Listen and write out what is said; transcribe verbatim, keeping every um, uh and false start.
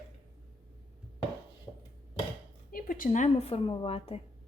І починаємо формувати.